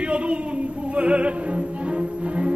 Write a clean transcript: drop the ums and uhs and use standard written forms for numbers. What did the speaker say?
Io dunque.